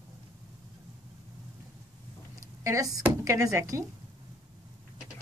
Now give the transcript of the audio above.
¿Eres de aquí?